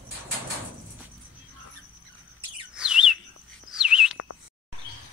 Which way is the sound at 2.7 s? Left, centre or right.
Centre.